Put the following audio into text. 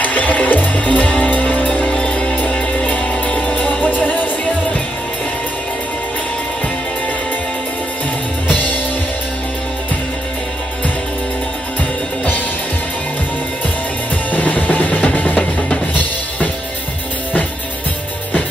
Come on, put your hands together.